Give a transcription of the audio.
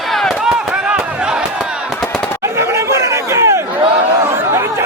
மருதமலை முருகனுக்கு.